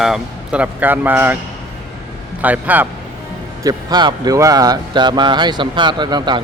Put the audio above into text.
สำหรับการมา ถ่ายภาพ เก็บภาพหรือว่าจะมาให้สัมภาษณ์อะไรต่างๆ